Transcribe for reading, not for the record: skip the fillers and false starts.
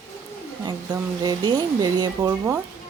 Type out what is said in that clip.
একদম রেডি, বেরিয়ে পড়বো।